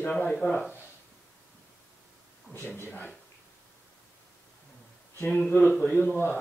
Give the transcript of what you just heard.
らないから信じない。信ずるというのは。